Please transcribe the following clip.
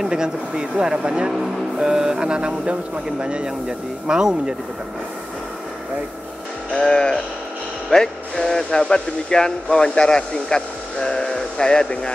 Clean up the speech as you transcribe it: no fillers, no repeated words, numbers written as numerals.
Dengan seperti itu harapannya anak-anak muda semakin banyak yang mau menjadi peternak. Baik, sahabat, demikian wawancara singkat saya dengan.